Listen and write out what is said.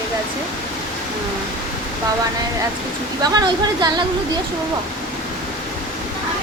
গেছে। বাবানের আজকে ছুটি। বাবান, ওই ঘরে জানলাগুলো দিয়ে আসো বাবা।